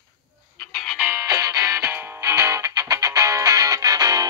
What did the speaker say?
(no speech)